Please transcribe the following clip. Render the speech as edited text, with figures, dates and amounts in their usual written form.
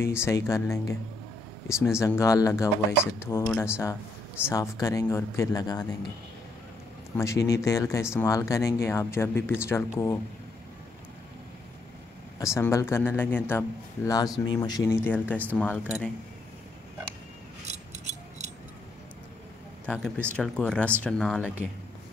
सही कर लेंगे। इसमें जंगाल लगा हुआ है, इसे थोड़ा सा साफ़ करेंगे और फिर लगा देंगे। मशीनी तेल का इस्तेमाल करेंगे। आप जब भी पिस्टल को असेंबल करने लगें तब लाजमी मशीनी तेल का इस्तेमाल करें ताकि पिस्टल को रस्ट ना लगे।